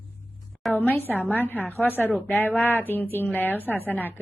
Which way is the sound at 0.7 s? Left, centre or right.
Left.